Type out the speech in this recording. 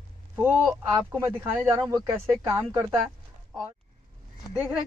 वो आपको मैं दिखाने जा रहा हूँ वो कैसे काम करता है। और देख रहे हैं।